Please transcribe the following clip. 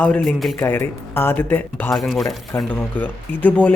ആ ഒരു ലിങ്കിൽ കയറി ആദ്യത്തെ ഭാഗം കൂടെ കണ്ടു നോക്കുക. ഇതുപോലെ.